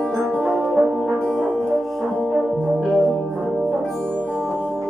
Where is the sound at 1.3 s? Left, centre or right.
Centre.